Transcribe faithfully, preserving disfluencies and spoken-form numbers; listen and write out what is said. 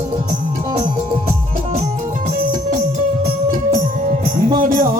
મારી.